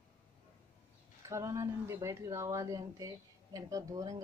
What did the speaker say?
Corona నుండి బయటకు రావాలి అంటే కనుక దూరంగా.